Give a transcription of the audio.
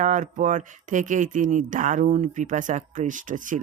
যাওয়ার পর থেকেই তিনি দারুণ পিপাসাকৃষ্ট ছিলেন।